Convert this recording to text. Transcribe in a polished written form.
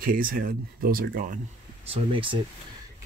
K's had, those are gone. So it makes it